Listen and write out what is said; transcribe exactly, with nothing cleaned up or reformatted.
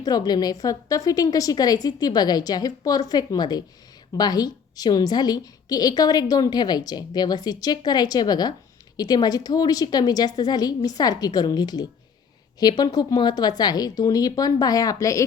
Problem नाही, फक्त fitting कशी करायची ती बघायची आहे परफेक्टमध्ये. बाही शिवून झाली की एकावर एक दोन ठेवायचे, व्यवस्थित चेक करायचे. बघा इथे माझी थोडीशी कमी जास्त झाली, मी सारखी करून घेतली. हे पण खूप महत्त्वाचं आहे. दोन्ही पण बाह्या आपल्या एक.